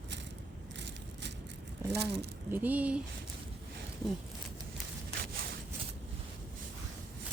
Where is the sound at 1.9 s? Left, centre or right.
Right.